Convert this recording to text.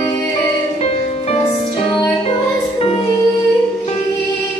The star was gleaming.